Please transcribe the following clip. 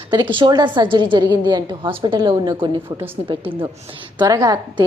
తనకి shoulder surgery జరిగింది అంటూ హాస్పిటల్లో ఉన్న కొన్ని ఫొటోస్ని పెట్టిందో. త్వరగా